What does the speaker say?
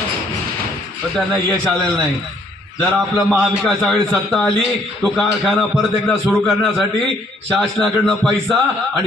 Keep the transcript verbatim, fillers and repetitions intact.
पण त्यांना यश आलेलं नाही. जर आपलं महाविकास आघाडी सत्ता आली, तो कारखाना परत एकदा सुरू करण्यासाठी शासनाकडनं पैसा आणि.